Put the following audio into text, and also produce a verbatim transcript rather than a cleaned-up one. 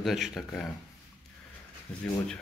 Задача такая: сделать.